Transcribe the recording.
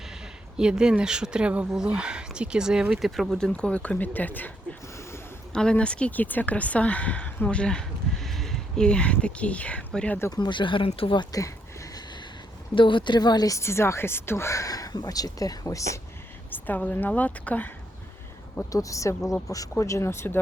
Єдине, що треба було, тільки заявити про будинковий комітет. Але наскільки ця краса може і такий порядок може гарантувати довготривалість захисту. Бачите, ось вставлена латка. Отут все було пошкоджено, сюди.